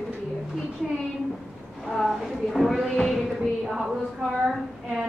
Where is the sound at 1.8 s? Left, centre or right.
Centre.